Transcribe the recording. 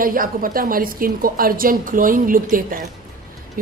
ये आपको पता है हमारी स्किन को urgent glowing look देता है।